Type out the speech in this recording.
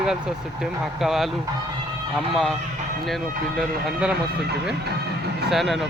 కలిసి వస్తుంటే మా అక్క వాళ్ళు, అమ్మ, నేను, పిల్లలు అందరం వస్తుంటే. ఈసారి నేను.